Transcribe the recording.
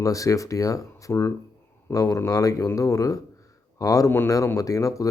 நல்லா சேஃப்டியாக ஃபுல்லாக ஒரு நாளைக்கு வந்து ஒரு 6 மணி நேரம் பார்த்திங்கன்னா.